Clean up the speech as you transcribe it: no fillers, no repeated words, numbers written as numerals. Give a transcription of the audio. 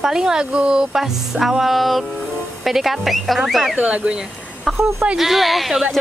Paling lagu pas awal PDKT. Apa tuh lagunya? Aku lupa judulnya. Coba.